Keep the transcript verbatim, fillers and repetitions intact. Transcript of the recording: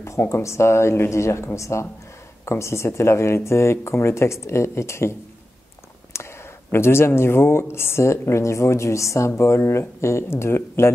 Prend comme ça, il le digère comme ça, comme si c'était la vérité, comme le texte est écrit. Le deuxième niveau, c'est le niveau du symbole et de la